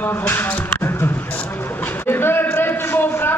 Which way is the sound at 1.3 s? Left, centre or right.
Left.